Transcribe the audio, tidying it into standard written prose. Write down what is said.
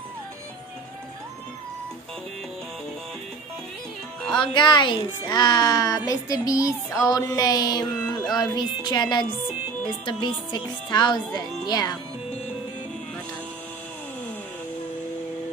Guys, Mr. Beast's own name of his channel is Mr. Beast 6000, yeah.